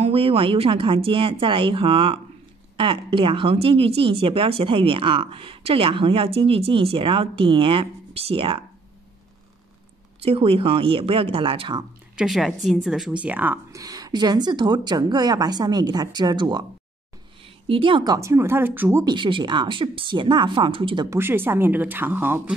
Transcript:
微往右上扛尖，再来一横，哎，两横间距近一些，不要写太远啊。这两横要间距近一些，然后点撇，最后一横也不要给它拉长，这是金字的书写啊。人字头整个要把下面给它遮住，一定要搞清楚它的主笔是谁啊？是撇捺放出去的，不是下面这个长横，不。